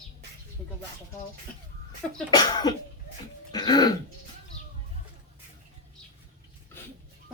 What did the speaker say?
มันก็ว่ากับเขา